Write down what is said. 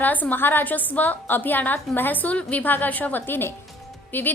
महाराजस्व अभियानात महसूल विभागाच्या वतीने विविध.